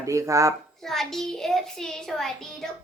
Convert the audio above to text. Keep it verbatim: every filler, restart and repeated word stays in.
สดีครับ สวัสดี เอฟ ซี สวัสดีทุก